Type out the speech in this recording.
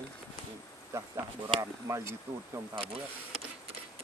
ចាស់ចាស់បុរាណសម័យយីទូតខ្ញុំថាវត្ត។